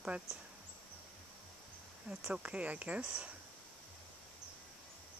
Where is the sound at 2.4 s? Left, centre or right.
Right.